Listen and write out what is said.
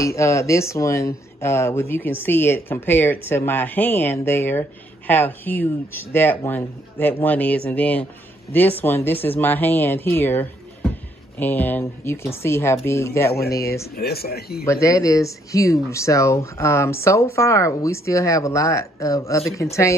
This one, if you can see it compared to my hand there, how huge that one is. And then this one, this is my hand here, and you can see how big that one is. That's how huge. But that is huge. So, so far we still have a lot of other containers.